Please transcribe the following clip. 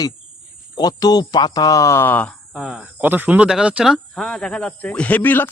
কত পাতা, হ্যাঁ, কত সুন্দর দেখা যাচ্ছে না? হ্যাঁ, দেখা যাচ্ছে। হেভি।